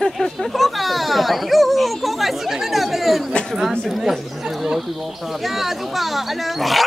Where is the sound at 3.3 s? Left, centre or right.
Centre.